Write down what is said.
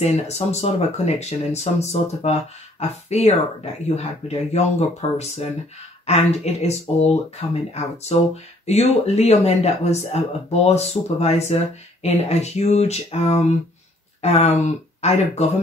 Some sort of a connection and some sort of a affair that you had with a younger person, and it is all coming out. So you Leo men that was a boss supervisor in a huge either government.